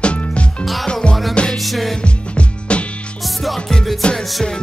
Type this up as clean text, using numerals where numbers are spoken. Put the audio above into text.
I don't wanna mention, stuck in detention.